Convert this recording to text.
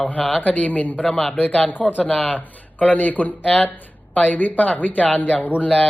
หาคดีหมิ่นประมาทโดยการโฆษณา กรณีคุณแอดไปวิพากษ์วิจารณ์อย่างรุนแร